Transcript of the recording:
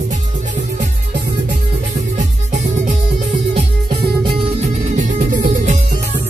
(no speech)